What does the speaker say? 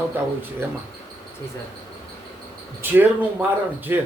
બનાવતા હોય છે એમાં. જી સર. ઝેરનું મારણ ઝેર.